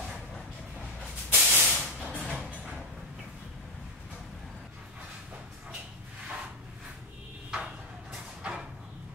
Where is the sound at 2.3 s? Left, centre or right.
Right.